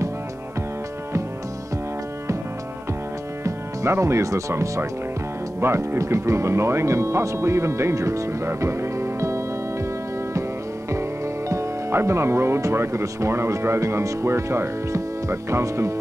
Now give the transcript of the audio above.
Not only is this unsightly, but it can prove annoying and possibly even dangerous in bad weather. I've been on roads where I could have sworn I was driving on square tires. That constant